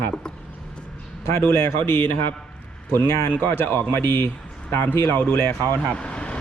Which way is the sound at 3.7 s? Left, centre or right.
Left.